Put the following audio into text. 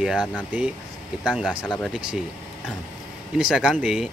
Biar nanti kita nggak salah prediksi. Ini saya ganti.